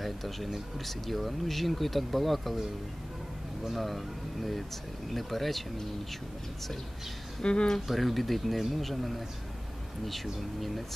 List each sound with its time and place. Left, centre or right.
0.0 s a sound: centre
0.7 s speech: centre
3.7 s speech: centre
7.4 s speech: left
7.9 s speech: centre